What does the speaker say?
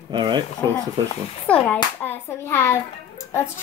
All right, so what's the first one? So guys, so we have, let's